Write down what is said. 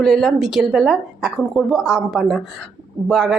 চলে এলাম বিকেলবেলা, এখন করব আম পানা। বাগান।